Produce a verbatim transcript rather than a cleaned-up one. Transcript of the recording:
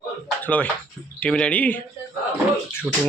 ચલો ભાઈ, team ready, shooting.